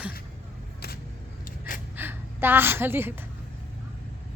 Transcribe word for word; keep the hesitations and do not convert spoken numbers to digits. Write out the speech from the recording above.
ตาเรียกตา